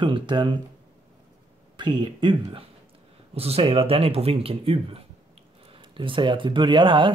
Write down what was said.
Punkten PU. Och så säger vi att den är på vinkeln U. Det vill säga att vi börjar här.